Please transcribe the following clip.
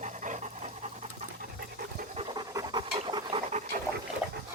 (no speech)